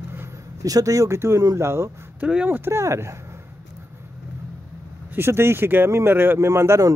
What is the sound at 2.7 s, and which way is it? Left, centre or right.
Speech, right.